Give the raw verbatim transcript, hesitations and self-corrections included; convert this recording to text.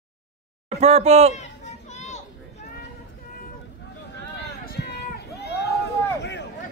Purple.